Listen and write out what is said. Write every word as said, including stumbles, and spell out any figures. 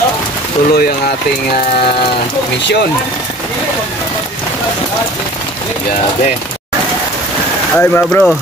Tuloy ang ating uh, mission. Grabe. Ay mga bro.